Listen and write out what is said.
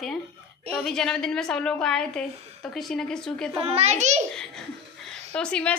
हैं। तो अभी जन्मदिन में सब लोग आए थे, तो किसी न किसी चूके तो होंगे। तो उसी में।